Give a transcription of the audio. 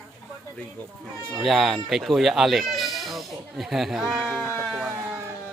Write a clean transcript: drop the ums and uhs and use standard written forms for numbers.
Ring of Yan, kay Kuya Alex. Opo.